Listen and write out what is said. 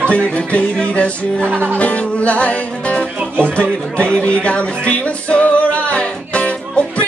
Baby, baby, dancing in the moonlight. Oh, baby, baby, got me feeling so right. Oh, baby.